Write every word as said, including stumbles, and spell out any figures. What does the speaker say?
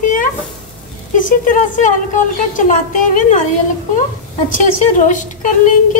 गया। इसी तरह से हल्का हल्का चलाते हुए नारियल को अच्छे से रोस्ट कर लेंगे।